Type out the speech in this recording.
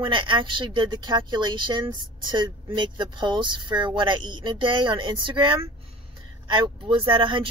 When I actually did the calculations to make the post for what I eat in a day on Instagram, I was at